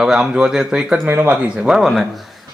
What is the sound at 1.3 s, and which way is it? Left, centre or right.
Speech, centre.